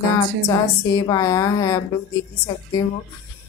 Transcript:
अच्छा सेब आया है, आप लोग देख ही सकते हो।